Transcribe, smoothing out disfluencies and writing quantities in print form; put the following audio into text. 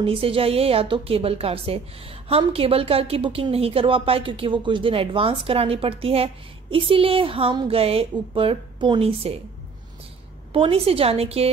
Pony से जाइए या तो केबल कार से। हम केबल कार की बुकिंग नहीं करवा पाए क्योंकि वो कुछ दिन एडवांस करानी पड़ती है, इसीलिए हम गए ऊपर पोनी से। पोनी से जाने के